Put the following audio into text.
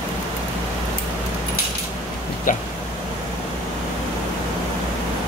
Ahí está.